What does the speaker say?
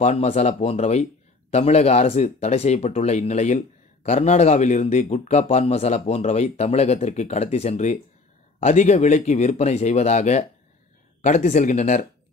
பான் மசாலா போன்றவை தமிழக அரசு தடை செய்யப்பட்டுள்ள இந்நிலையில் கர்நாடகாவில் இருந்து குட்கா, பான் மசாலா போன்றவை தமிழகத்திற்கு கடத்தி சென்று அதிக விலைக்கு விற்பனை செய்வதாக கடத்தி செல்கின்றனர்.